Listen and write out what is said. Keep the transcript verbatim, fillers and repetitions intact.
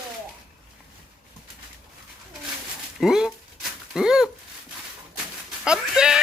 우! 우! 안 돼!